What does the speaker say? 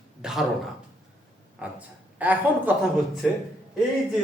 ধারণা। আচ্ছা, এখন কথা হচ্ছে এই যে।